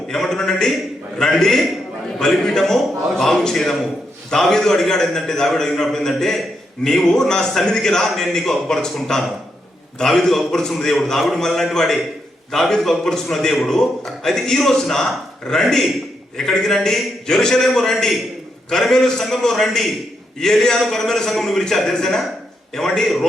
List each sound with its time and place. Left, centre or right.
0.1 s a man's voice: centre